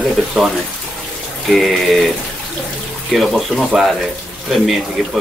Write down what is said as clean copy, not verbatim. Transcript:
Le persone che lo possono fare 3 mesi che poi.